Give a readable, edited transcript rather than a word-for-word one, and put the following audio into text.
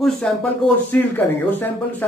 उस सैंपल को वो सील करेंगे, उस सैंपल।